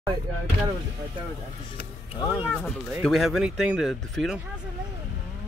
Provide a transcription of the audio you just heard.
I thought it was empty. Oh, it doesn't have a leg. Do we have anything to feed them? It has a leg.